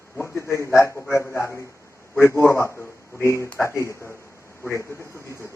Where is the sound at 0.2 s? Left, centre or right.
Left.